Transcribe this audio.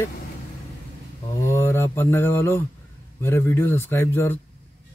और आप पंतनगर वालों मेरे वीडियो सब्सक्राइब और।